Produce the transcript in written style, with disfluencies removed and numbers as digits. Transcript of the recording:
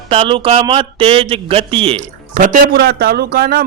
તાલુકામાં તેજ ગતિએ. ફતેપુરા તાલુકાના.